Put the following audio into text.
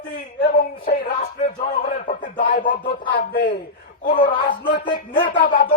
এবং সেই রাষ্ট্রের জনগণের প্রতি দায়বদ্ধ থাকবে। কোন রাজনৈতিক নেতা বা।